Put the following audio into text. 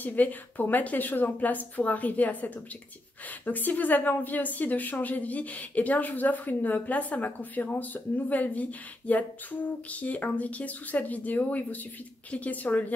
Pour mettre les choses en place pour arriver à cet objectif. Donc si vous avez envie aussi de changer de vie, eh bien je vous offre une place à ma conférence Nouvelle Vie. Il y a tout qui est indiqué sous cette vidéo, il vous suffit de cliquer sur le lien.